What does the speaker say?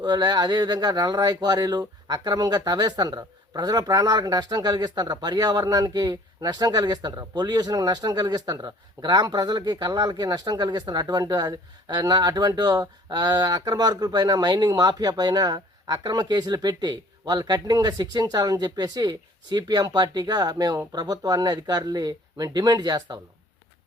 అదేవిధంగా నల్లరాయి క్వారీలు అక్రమంగా తవ్వేస్తున్నారు. ప్రజల ప్రాణాలకు నష్టం కలిగిస్తున్నారు, పర్యావరణానికి నష్టం కలిగిస్తున్నారు, పొల్యూషన్కి నష్టం కలిగిస్తున్నారు, గ్రామ ప్రజలకి కళ్ళాలకి నష్టం కలిగిస్తున్నారు. అటువంటి అక్రమార్కుల పైన, మైనింగ్ మాఫియా పైన అక్రమ కేసులు పెట్టి వాళ్ళు కఠినంగా శిక్షించాలని చెప్పేసి సిపిఎం పార్టీగా మేము ప్రభుత్వాన్ని, అధికారుల్ని మేము డిమాండ్ చేస్తూ ఉన్నాం.